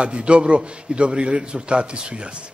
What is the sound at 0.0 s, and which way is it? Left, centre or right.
A man's voice, right.